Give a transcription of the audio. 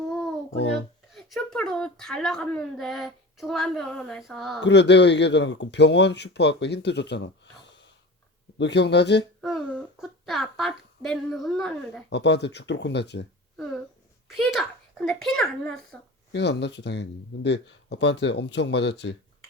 그냥 어. 슈퍼로 달려갔는데 중앙병원에서. 그래, 내가 얘기하잖아. 그 병원 슈퍼 아까 힌트 줬잖아. 너 기억나지? 응, 그때 아빠 맨날 혼났는데. 아빠한테 죽도록 혼났지. 응. 피도 근데 피는 안 났어. 기억 안 났지, 당연히. 근데 아빠한테 엄청 맞았지.